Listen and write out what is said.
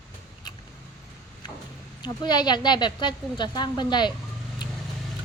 ถ้าผู้ใดอยากได้แบบใส่กุ้งก็สั่งเพิ่นได้